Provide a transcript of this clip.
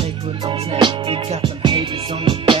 They put on snap. We got them haters on the back.